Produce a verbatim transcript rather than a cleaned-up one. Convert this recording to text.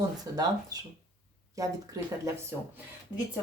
Сонце, да? Що я відкрита для всього. Дивіться.